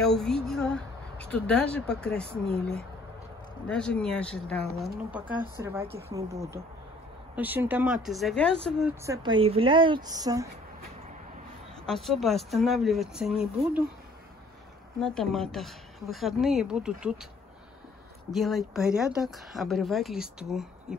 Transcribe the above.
Я увидела, что даже покраснели. Даже не ожидала. Но пока срывать их не буду. В общем, томаты завязываются, появляются. Особо останавливаться не буду на томатах. В выходные буду тут делать порядок, обрывать листву. И